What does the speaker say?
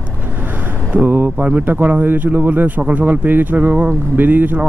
তো পারমিটটা করা হয়ে গেছিলো বলে সকাল সকাল পেয়ে গেছিলাম এবং বেরিয়ে গেছিলাম।